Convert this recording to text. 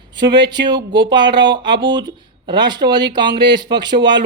शुभेच्छुक गोपाळराव आबूज, राष्ट्रवादी काँग्रेस पक्ष, वालू.